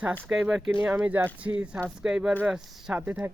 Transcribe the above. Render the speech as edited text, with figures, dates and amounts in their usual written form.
সাবস্ক্রাইবারকে নিয়ে আমি যাচ্ছি, সাবস্ক্রাইবাররা সাথে থাকে।